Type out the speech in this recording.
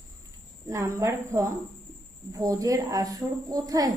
Number খ, ভোজের আসর কোথায়?